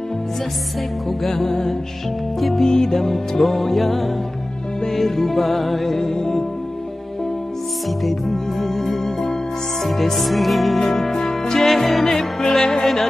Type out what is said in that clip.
Засекогаш ќе бидам твоја, верувај. Сите дни, сите сни ќе не пленат.